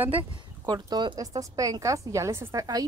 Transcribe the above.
Cortó estas pencas y ya les está... Ay,